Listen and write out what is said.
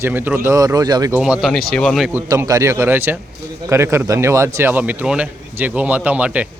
જે મિત્રો દરરોજ આવી ગૌમાતાની સેવાનું એક ઉત્તમ કાર્ય કરે છે, ખરેખર ધન્યવાદ છે આવા મિત્રોને જે ગૌમાતા માટે.